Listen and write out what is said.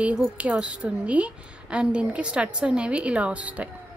హుక్కే వస్తుంది. అండ్ దీనికి స్టడ్స్ అనేవి ఇలా వస్తాయి.